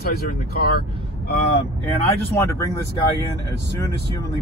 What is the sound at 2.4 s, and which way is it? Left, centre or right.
Speech, centre.